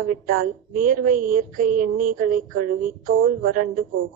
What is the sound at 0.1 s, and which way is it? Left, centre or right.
A woman's voice, right.